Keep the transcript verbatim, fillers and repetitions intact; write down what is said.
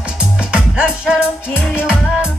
Love shall kill you.